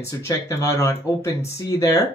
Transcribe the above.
So check them out on OpenSea there.